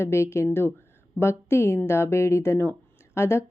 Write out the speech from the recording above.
ಬೇಕೆಂದು ಭಕ್ತಿಯಿಂದ ಬೇಡಿದನು. ಅದಕ್ಕಾಗಿ.